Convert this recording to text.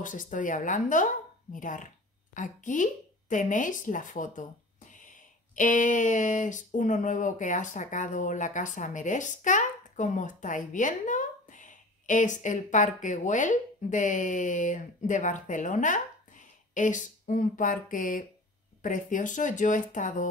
Os estoy hablando. Mirad, aquí tenéis la foto. Es uno nuevo que ha sacado la casa Merexca, como estáis viendo. Es el Parque Güell de Barcelona. Es un parque precioso. Yo he estado